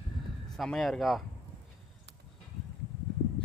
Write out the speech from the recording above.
செம்மையாக இருக்கா?